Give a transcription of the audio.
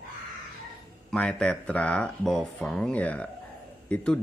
My Tetra Baofeng ya, itu.